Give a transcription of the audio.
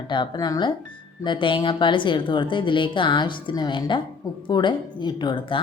കേട്ടോ. അപ്പോൾ നമ്മൾ തേങ്ങാപ്പാൽ ചേർത്ത് കൊടുത്ത് ഇതിലേക്ക് ആവശ്യത്തിന് വേണ്ട ഉപ്പൂടെ ഇട്ട് കൊടുക്കാം.